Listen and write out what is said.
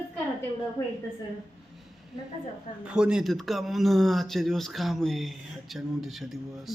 करा तेवढं होईल तसं, नका जाऊ कामावर. फोन येतात का म्हणून आजच्या दिवस काम आहे, आजच्या आणि उद्याच्या दिवस.